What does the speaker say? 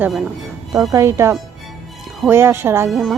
যাবে না। তরকারিটা হয়ে আসার আগে।